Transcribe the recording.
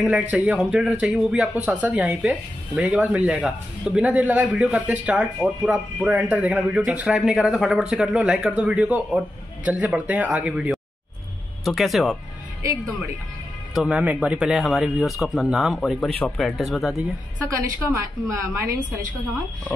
Light चाहिए, home theatre चाहिए, वो भी आपको साथ साथ यहीं पे भैया के पास मिल जाएगा। तो बिना देर लगाए वीडियो करते स्टार्ट और पूरा पूरा एंड तक देखना वीडियो। सब्सक्राइब नहीं करा तो फटाफट से कर लो, लाइक कर दो वीडियो को और जल्दी से बढ़ते हैं आगे वीडियो। तो कैसे हो आप? एकदम बढ़िया। तो मैम एक बारी पहले हमारे व्यूअर्स को अपना नाम और एक बारी शॉप का एड्रेस बता दीजिए। Sir Kanishka, my name is Kanishka Chauhan.